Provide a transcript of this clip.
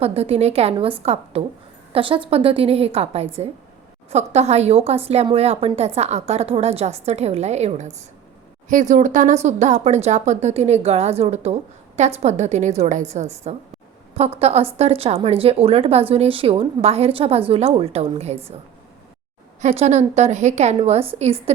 पद्धतीने कॅनव्हास कापतो तशाच पद्धतीने हे कापायचे. फक्त हा योक असल्यामुळे आपण त्याचा आकार थोडा जास्त ठेवला आहे एवढाच. हे जोडताना सुद्धा आपण ज्या पद्धतीने गळा जोडतो त्याच पद्धतीने जोडायचं असतं. फक्त अस्तरच्या म्हणजे उलट बाजूने शिवून बाहेरच्या बाजूला उलटवून घ्यायचं. ह्याच्यानंतर हे कॅनव्हास इस्त्री.